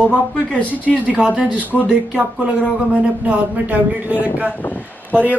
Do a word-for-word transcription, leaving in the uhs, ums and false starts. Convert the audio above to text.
अब आपको एक ऐसी चीज़ दिखाते हैं जिसको देख के आपको लग रहा होगा मैंने अपने हाथ में टैबलेट ले रखा है, पर ये।